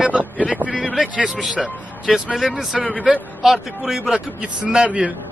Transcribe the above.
Elektriğini bile kesmişler. Kesmelerinin sebebi de artık burayı bırakıp gitsinler diye.